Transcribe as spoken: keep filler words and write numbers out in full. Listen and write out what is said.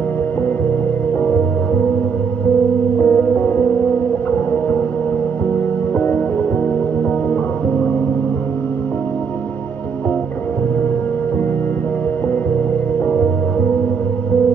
(no speech)